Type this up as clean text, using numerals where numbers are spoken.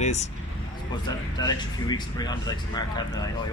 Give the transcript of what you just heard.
Is. I suppose that extra few weeks to bring on the likes of Mark Kavanagh. I know he